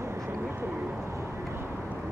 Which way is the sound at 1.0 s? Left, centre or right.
Right.